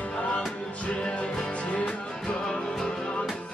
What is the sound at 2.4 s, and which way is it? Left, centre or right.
Music, centre.